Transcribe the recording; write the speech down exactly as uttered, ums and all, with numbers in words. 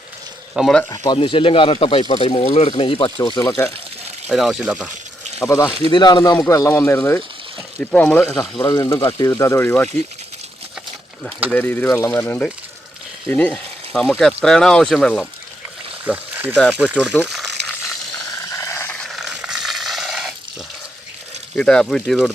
നമ്മുടെ പന്നിശല്യം കാരണട്ട പൈപ്പാട്ടെ ഈ മുകളിൽ കിടക്കുന്ന ഈ പച്ചോസുകളൊക്കെ അതിനാവശ്യമില്ലാത്ത. അപ്പോൾ അതാ ഇതിലാണ് നമുക്ക് വെള്ളം വന്നിരുന്നത്. ഇപ്പോൾ നമ്മൾ ഇവിടെ വീണ്ടും കട്ട് ചെയ്തിട്ട് അത് ഒഴിവാക്കി. ദാ ഇതേ രീതിയിൽ വെള്ളം വരുന്നുണ്ട്. ഇനി നമുക്ക് എത്രയാണ് ആവശ്യം വെള്ളം, ദാ ഈ ടാപ്പ് വെച്ച് കൊടുത്തു. ദാ ഈ ടാപ്പ് ഫിറ്റ് ചെയ്ത് കൊടുത്തു.